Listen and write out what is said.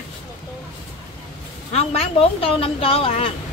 Không bán 4 tô 5 tô à.